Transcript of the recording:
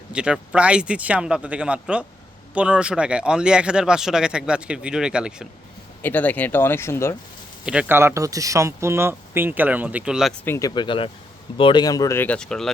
যেটার প্রাইস দিচ্ছি আমরা আপনাদেরকে মাত্র 1500 টাকায়, অনলি 1500 টাকায় থাকবে আজকের ভিডিওর কালেকশন। এটা দেখেন, এটা অনেক সুন্দর। এটার কালারটা হচ্ছে সম্পূর্ণ পিঙ্ক কালারের মধ্যে, একটু লাক্স পিঙ্ক টাইপের colour, boarding embroidery কাজ করা।